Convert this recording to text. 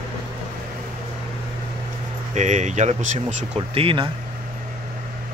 Ya le pusimos su cortina.